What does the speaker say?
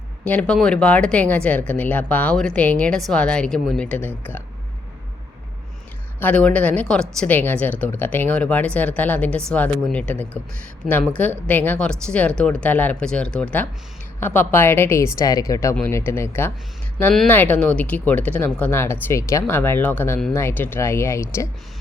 ഞാനിപ്പം ഒരുപാട് തേങ്ങ ചേർക്കുന്നില്ല. അപ്പോൾ ആ ഒരു തേങ്ങയുടെ സ്വാദായിരിക്കും മുന്നിട്ട് നിൽക്കുക. അതുകൊണ്ട് തന്നെ കുറച്ച് തേങ്ങ ചേർത്ത് കൊടുക്കുക. തേങ്ങ ഒരുപാട് ചേർത്താൽ അതിന്റെ സ്വാദ് മുന്നിട്ട് നിൽക്കും. നമുക്ക് തേങ്ങ കുറച്ച് ചേർത്ത് കൊടുത്താൽ, അരപ്പ് ചേർത്ത് കൊടുത്താൽ ആ പപ്പായയുടെ ടേസ്റ്റ് ആയിരിക്കും കേട്ടോ മുന്നിട്ട് നിൽക്കുക. നന്നായിട്ടൊന്ന് ഒതുക്കി കൊടുത്തിട്ട് നമുക്കൊന്ന് അടച്ച് വയ്ക്കാം. ആ വെള്ളമൊക്കെ നന്നായിട്ട് ഡ്രൈ ആയിട്ട്.